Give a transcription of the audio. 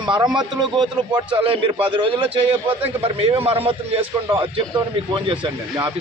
మరమ్మతులు గోతులు పోడ్చాలి. మీరు 10 రోజుల్లో చేయకపోతే ఇంకా మరి మేమే మరమ్మతులు చేసుకుంటాం. అది చెప్తామని మీకు ఫోన్ చేశాను నేను మీ ఆఫీస్.